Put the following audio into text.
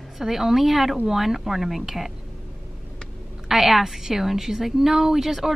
So they only had one ornament kit. I asked too, and she's like, no, we just ordered.